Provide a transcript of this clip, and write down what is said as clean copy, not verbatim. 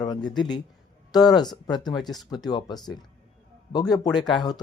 परवानगी दिली तरच प्रतिमाची स्मृती वापस येईल. बघूया पुढे काय होतं.